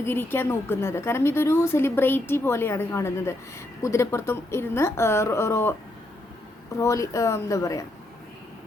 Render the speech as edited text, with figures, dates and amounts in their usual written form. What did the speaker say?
അനുകരിക്കാൻ നോക്കുന്നത്. കാരണം ഇതൊരു സെലിബ്രിറ്റി പോലെയാണ് കാണുന്നത്. കുതിരപ്പുറത്തും ഇരുന്ന് റോലി എന്താ പറയുക.